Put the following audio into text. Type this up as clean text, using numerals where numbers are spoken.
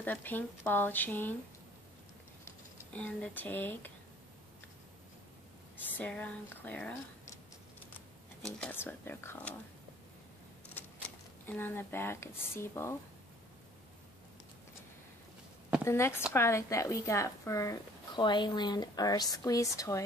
The pink ball chain and the tag, Sarah and Clara. I think that's what they're called. And on the back it's Seebo. The next product that we got for Kawaii Land are squeeze toys.